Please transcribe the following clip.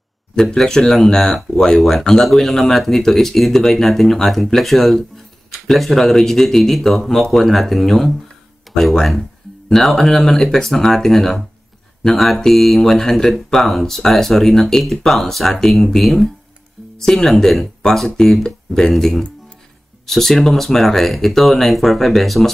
Deflection lang na Y1. Ang gagawin lang naman natin dito is i-divide natin yung ating flexural rigidity dito, makukuha na natin yung Y1. Now, ano naman ang effects ng ating 100 pounds, sorry, ng 80 pounds sa ating beam? Same lang din, positive bending. So, sino ba mas malaki? Ito, 945 eh. So, mas